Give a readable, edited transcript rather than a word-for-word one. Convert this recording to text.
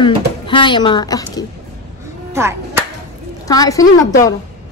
ها يا ما احكي. طيب. تعالي، فين النضارة؟